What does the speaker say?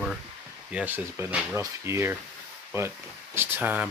Yes, it's been a rough year, but it's time.